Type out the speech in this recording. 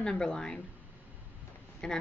Number line, and I'm